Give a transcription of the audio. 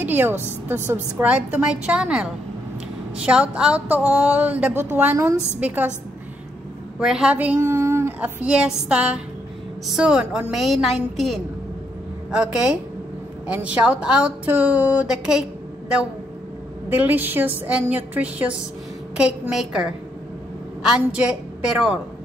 Videos to subscribe to my channel. Shout out to all the Butuanons because we're having a fiesta soon on May 19. Okay? And shout out to the cake, the delicious and nutritious cake maker, Anje Perol.